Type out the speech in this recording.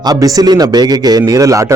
ಆ ಬಿಸಿಲಿನ ಬೇಗೆಗೆ ನೀರಲ್ಲಿ ಆಟ.